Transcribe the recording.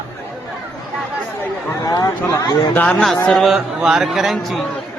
धारणा सर्व वारकऱ्यांची.